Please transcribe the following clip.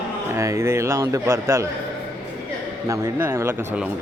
இதையெல்லாம் வந்து பார்த்தால் நம்ம என்ன விளக்கம் சொல்ல முடியும்?